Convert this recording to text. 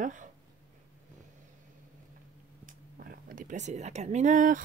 Voilà, on va déplacer les arcanes mineures.